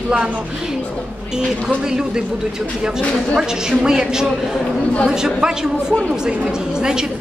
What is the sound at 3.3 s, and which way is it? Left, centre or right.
A woman's voice, centre.